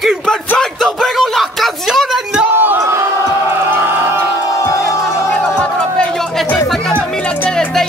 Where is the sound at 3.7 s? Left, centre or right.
Right.